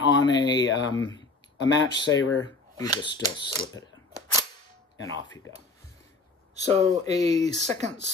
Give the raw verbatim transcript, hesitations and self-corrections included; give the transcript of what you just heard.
On a, um, a Matchsaver, you just still slip it in and off you go. So a second